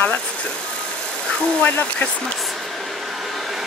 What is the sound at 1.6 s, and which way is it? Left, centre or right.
Speech, left.